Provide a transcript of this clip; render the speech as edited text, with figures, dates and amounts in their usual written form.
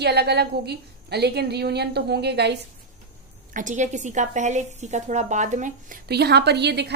अलग अलग होगी, लेकिन रियूनियन तो होंगे गाइस, ठीक है, किसी का पहले किसी का थोड़ा बाद में। तो यहाँ पर ये दिखा।